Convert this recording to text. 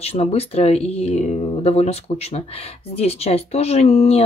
Быстро и довольно скучно. Здесь часть тоже не